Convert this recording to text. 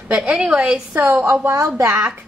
But anyway, so a while back,